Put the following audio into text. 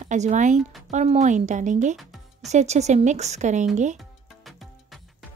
अजवाइन और मोइन डालेंगे। इसे अच्छे से मिक्स करेंगे।